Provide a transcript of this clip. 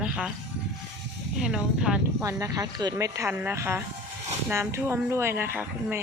นะคะ ให้น้องทานทุกวันนะคะ เกิดไม่ทันนะคะ น้ำท่วมด้วยนะคะ คุณแม่